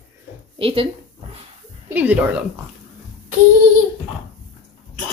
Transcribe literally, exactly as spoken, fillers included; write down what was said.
Ethan, leave the door alone.